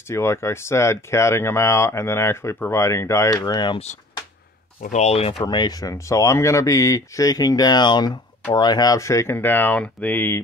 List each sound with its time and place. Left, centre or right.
0.1 s speech: left
3.3 s speech: left
5.5 s speech: left
8.9 s speech: left